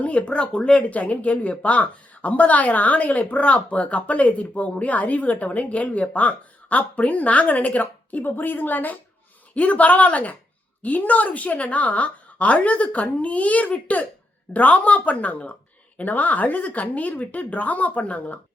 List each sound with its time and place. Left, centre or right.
0.0 s speech: left
0.8 s speech: left
8.2 s a woman's voice: left
9.6 s speech: left